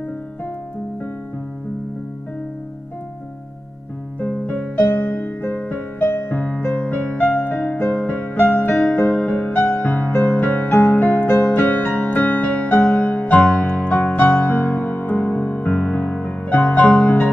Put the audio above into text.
(no speech)